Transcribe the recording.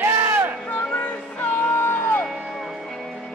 Yeah!